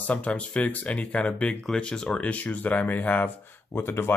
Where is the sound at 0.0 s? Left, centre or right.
Centre.